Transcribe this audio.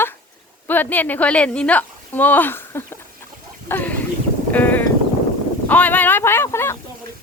เปิดเน็ตให้ค่อยเล่นนี่เนาะโม เออ อ้อยไม่น้อยพอแล้วพอแล้ว